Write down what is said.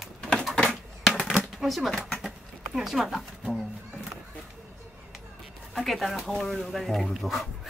もう閉まった。今閉まった。開けたらホールドが出てくる。ホールド。